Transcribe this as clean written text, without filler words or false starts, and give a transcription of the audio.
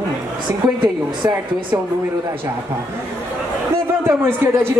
51, certo? Esse é o número da japa. Levanta a mão esquerda, direita.